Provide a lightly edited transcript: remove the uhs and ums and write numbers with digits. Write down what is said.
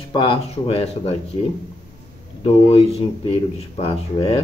Espaço essa daqui, 2 inteiros de espaço.